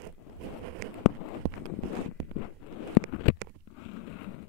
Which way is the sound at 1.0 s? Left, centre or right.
Left.